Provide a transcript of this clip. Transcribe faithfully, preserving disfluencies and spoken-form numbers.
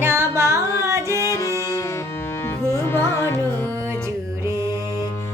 বাজে রে ভুবন জুড়ে।